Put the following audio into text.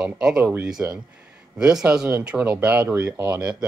Other reason. This has an internal battery on it.